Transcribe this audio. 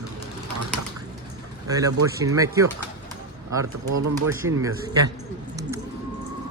Artık öyle boş inmek yok. Artık oğlum boş inmiyor. Gel.